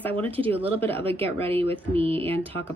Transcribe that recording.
I wanted to do a little bit of a get ready with me and talk